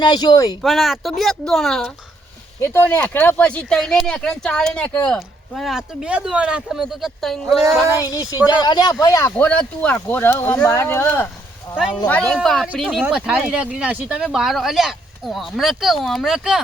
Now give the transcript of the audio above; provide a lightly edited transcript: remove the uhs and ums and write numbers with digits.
નાખ્યો. પણ આ તો બે જ દોણા. એ તો નેકળે પછી તઈને નેકળે ને ચારે નેકળે. પણ આ તો બે દોણા, તમે તો કે ત્રણ દોણા. પણ એની સીઝન. અલ્યા ભાઈ, આઘો રહ તું, આઘો રહ, આમ બહાર રહ. મારી પાપડીની પથારી રગડી નાખી તમે બહાર. અલ્યા, હમણાં કે હમણાં કે.